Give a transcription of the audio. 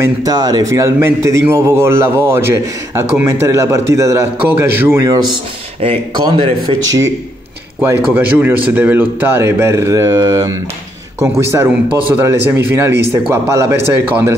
Commentare finalmente di nuovo con la voce, a commentare la partita tra Coca Juniors e Conder FC. Qua il Coca Juniors deve lottare per conquistare un posto tra le semifinaliste. Qua palla persa del Conder.